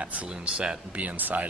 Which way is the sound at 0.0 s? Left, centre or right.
Right.